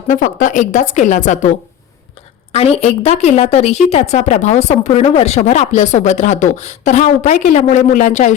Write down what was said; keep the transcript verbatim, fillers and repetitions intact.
फक्त एकदाच केला जातो आणि एकदा केला तरीही त्याचा प्रभाव संपूर्ण वर्षभर आपल्यासोबत राहतो. तर हा उपाय केल्यामुळे मुलांच्या.